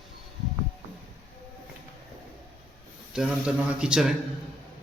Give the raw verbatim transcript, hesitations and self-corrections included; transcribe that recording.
त्यानंतर हा किचन आहे.